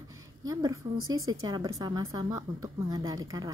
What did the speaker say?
yang berfungsi secara bersama-sama untuk mengendalikan.